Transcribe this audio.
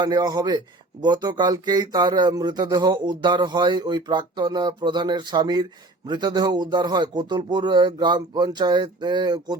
নেওয়া হবে। গতকালকেই তার মৃতদেহ উদ্ধার হয়। ওই প্রাক্তন প্রধানের স্বামীর মৃতদেহ উদ্ধার হয় কোতুলপুর গ্রাম পঞ্চায়েত।